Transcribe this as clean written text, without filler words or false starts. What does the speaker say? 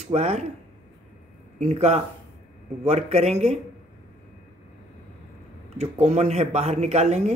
Square, इनका work करेंगे, जो कॉमन है बाहर निकालेंगे।